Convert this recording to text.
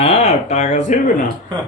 হ্যাঁ, টাকা ছেড়বে না।